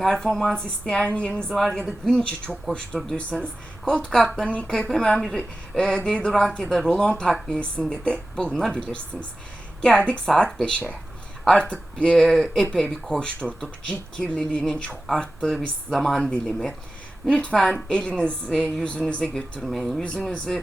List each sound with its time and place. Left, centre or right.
0.0 s a woman's voice: centre
1.5 s a woman's voice: centre
10.0 s a woman's voice: centre
12.1 s a woman's voice: centre
13.1 s a woman's voice: centre